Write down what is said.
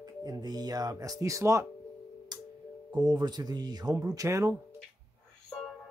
In the SD slot. Go over to the homebrew channel.